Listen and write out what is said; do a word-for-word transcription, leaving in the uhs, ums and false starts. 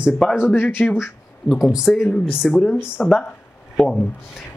Principais objetivos do Conselho de Segurança da ONU.